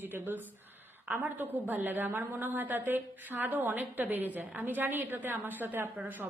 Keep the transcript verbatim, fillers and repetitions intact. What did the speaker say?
Vegetables আমার তো খুব ভালো লাগে। আমার মনে হয় তাতে স্বাদও অনেকটা বেড়ে যায়। আমি জানি এটাতে আমার সাথে আপনারা সবাই।